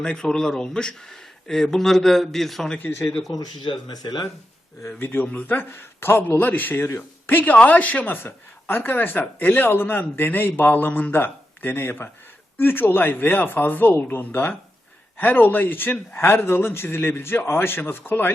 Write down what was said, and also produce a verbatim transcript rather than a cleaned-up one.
Örnek sorular olmuş. E, bunları da bir sonraki şeyde konuşacağız mesela e, videomuzda. Tablolar işe yarıyor. Peki ağaç şeması. Arkadaşlar, ele alınan deney bağlamında deney yapan üç olay veya fazla olduğunda her olay için her dalın çizilebileceği ağaç şeması kolay.